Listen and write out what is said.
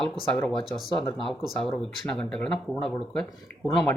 4000 watch hours, ಅಂದರೆ 4000 ವೀಕ್ಷಣಾ ಗಂಟೆಗಳನ್ನು ಪೂರ್ಣ ಮಾಡಿ.